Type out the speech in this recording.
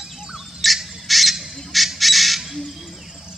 (no speech)